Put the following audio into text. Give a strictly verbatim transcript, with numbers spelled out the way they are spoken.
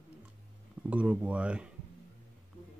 Group Y.